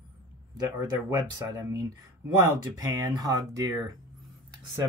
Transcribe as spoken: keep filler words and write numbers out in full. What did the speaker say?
The, or their website, I mean. Wild Japan Hog Deer.